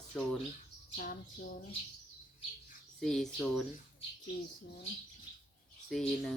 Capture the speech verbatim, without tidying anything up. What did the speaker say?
ศูนย์ สามศูนย์ สี่ศูนย์ สี่ศูนย์ สี่หนึ่ง.